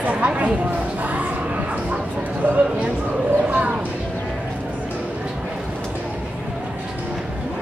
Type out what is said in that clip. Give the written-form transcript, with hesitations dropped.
Hi.